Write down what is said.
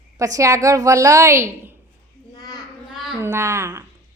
પછી આગળ વલય. ના.